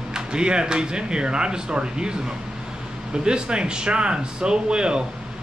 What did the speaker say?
He had these in here and I just started using them. But this thing shines so well.